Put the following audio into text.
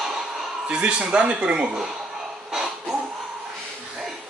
Фізичні дані перемогли.